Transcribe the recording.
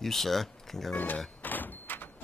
You, sir, can go in there.